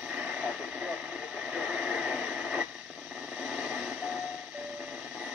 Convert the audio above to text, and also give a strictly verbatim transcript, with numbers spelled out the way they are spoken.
I said Q R T.